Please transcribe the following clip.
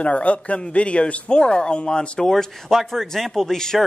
In our upcoming videos for our online stores, like for example these shirts.